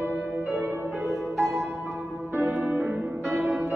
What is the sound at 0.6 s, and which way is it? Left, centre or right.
Music, right.